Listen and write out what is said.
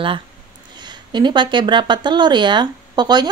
Ini pakai berapa telur ya? Pokoknya.